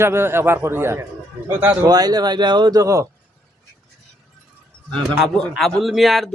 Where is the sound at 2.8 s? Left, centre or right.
Right.